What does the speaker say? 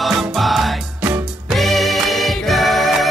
By.